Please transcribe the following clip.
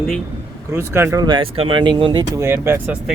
Cruise control, voice commanding ఉంది. 2 air bags వస్తాయి.